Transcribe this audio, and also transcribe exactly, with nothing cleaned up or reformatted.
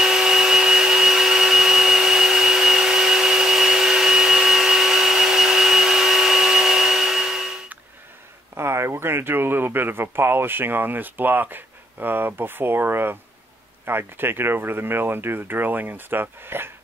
Alright, we're going to do a little bit of a polishing on this block uh, before uh, I take it over to the mill and do the drilling and stuff.